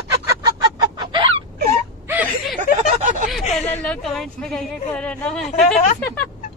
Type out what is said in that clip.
पहले लोग कमेंट्स में कहेंगे कोरोना वायरस।